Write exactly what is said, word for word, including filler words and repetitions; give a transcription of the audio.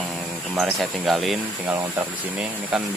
Kemarin saya tinggalin, tinggal ngontrak di sini. Ini kan.